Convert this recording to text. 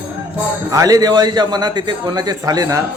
आले देवाच्या मनात, तिथे कोणाचे चाले ना.